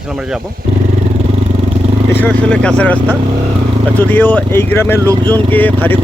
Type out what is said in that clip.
আমরা যাব। এসব আসলে কাঁচা রাস্তা, যদিও এই গ্রামের লোকজনকে ভারী।